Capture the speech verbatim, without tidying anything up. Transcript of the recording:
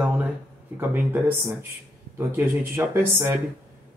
Né? Fica bem interessante. Então aqui a gente já percebe.